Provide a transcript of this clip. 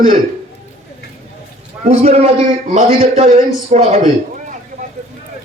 কুচবিহারের মাটিতে একটা এইমস করা হবে।